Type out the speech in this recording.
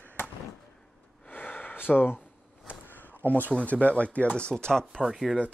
So almost willing to bet, like, yeah, this little top part here, that